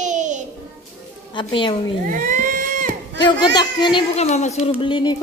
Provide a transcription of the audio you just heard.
Apa ya, Wi? Tengok kotaknya ni, bukan mama suruh beli ni.